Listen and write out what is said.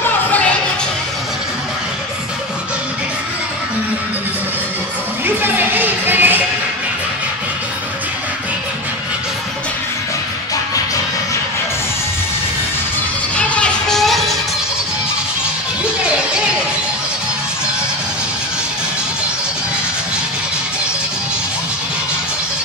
Come on, babe. You better eat, babe. All right, cuz. You better get it.